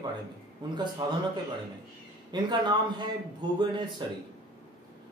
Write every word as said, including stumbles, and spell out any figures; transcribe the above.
बारे में, उनका साधना के बारे में। इनका नाम है भुवनेश्वरी।